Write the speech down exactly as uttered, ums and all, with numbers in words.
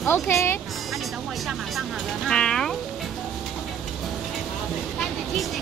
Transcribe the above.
OK。那你等我一下，马上好了哈。好。三十七。